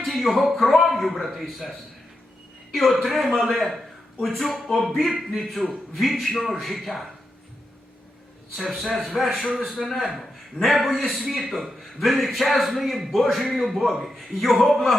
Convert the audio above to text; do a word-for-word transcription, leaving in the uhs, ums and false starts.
Його кров'ю, брати і сестри, і отримали оцю обітницю вічного життя. Це все звершилось на небо. Небо є свідок величезної Божої любові, Його благодаті.